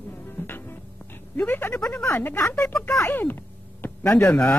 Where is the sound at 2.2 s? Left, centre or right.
Left.